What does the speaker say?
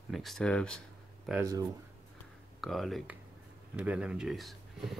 Mixed herbs, basil, garlic, and a bit of lemon juice.